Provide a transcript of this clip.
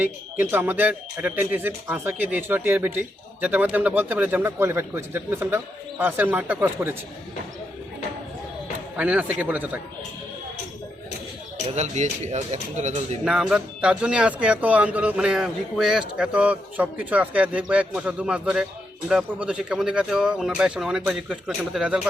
কিন্তু আমাদের একটা টেন্টেটিভ আনসার কি দিয়েছিল টিআরবিটি, যেটার মধ্যে আমরা বলতে পারি যে আমরা কোয়ালিফাইড করেছি। That means আমরা পাসের মার্কটা ক্রস করেছি। ফাইনাল আনসার কি বলেছে তাকে। রেজাল্ট দিয়েছি, এখন তো রেজাল্ট দিই। না, আমরা তার জন্য আজকে এত আন্দোলন, মানে রিকোয়েস্ট, এত সব কিছু। আজকে দেখবো 1 মাস 2 মাস ধরে আমরা পূর্বত শিক্ষামন্ত্রীর কাছেও ওনার ভাইয়ের সামনে অনেকবার রিকোয়েস্ট করেছি, আমাদের রেজাল্ট।